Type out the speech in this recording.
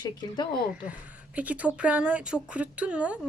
Şekilde oldu. Peki toprağını çok kuruttun mu?